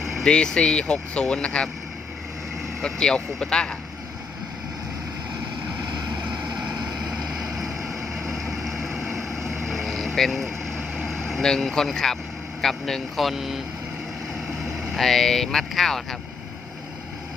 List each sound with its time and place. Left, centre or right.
0.0 s vehicle: centre
0.3 s speech: centre
2.8 s speech: centre
6.7 s vehicle: centre
10.9 s speech: centre
14.6 s speech: centre